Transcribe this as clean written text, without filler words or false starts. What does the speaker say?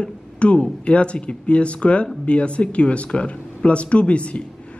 Two এ আছে কি P square, B আছে Q square, plus two BC.